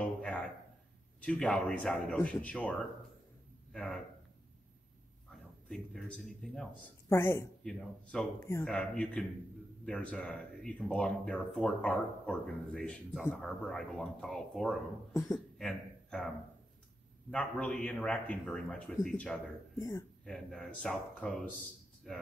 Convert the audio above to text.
At two galleries out at Ocean Shore. I don't think there's anything else. Right. You know, so you can belong, there are four art organizations on the harbor. I belong to all four of them, and not really interacting very much with each other. Yeah. And South Coast,